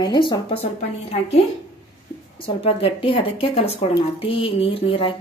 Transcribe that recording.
ಆಮೇಲೆ ಸ್ವಲ್ಪ ಸ್ವಲ್ಪ ನೀರು ಹಾಕಿ ಸ್ವಲ್ಪ ಗಟ್ಟಿ ಹದಕ್ಕೆ ಕಲಸ್ಕೊಳ್ಳೋಣ. ಅತಿ ನೀರು ನೀರಾಗಿ.